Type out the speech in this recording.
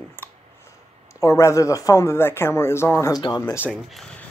Or rather, the phone that that camera is on has gone missing.